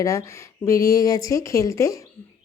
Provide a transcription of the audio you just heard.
এরা বেরিয়ে গেছে খেলতে।